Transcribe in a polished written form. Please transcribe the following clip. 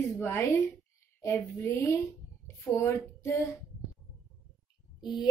Why every fourth.